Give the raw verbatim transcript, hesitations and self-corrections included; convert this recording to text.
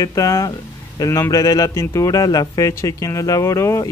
El nombre de la tintura, la fecha y quién lo elaboró.